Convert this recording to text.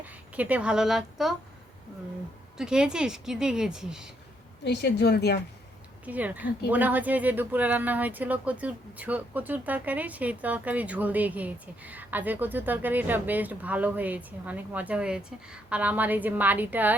খেতে ভালো লাগতো। তুই খেয়েছিস? কি দিয়ে খেয়েছিস? ইসের ঝোল দিয়াম। কিসের? বোনা হচ্ছে যে দুপুরে রান্না হয়েছিল কচুর তরকারি, সেই তরকারি ঝোল দিয়ে খেয়েছি। আজকের কচুর তরকারিটা বেশ ভালো হয়েছে, অনেক মজা হয়েছে। আর আমার এই যে মাড়িটা।